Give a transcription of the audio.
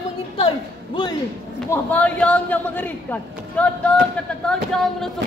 Mengintai, wih, sebuah bayang yang mengerikan. Kata-kata tajam menusuk.